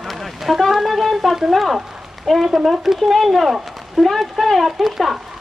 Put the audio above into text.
高浜原発の、MOX 燃料、フランスからやってきた。